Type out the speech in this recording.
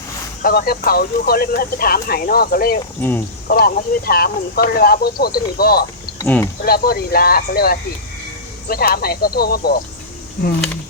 เขาก็แค่เขาอยู่เขาเลยมาไปถามให้เนาะก็เลย อืม ก็ว่ามาไปถามมันก็เลยว่าเบอร์โทรตัวนี้บ่ อืม ก็เลยบ่ดีละก็เลยว่าสิไปถามให้ก็โทรมาบอก อืม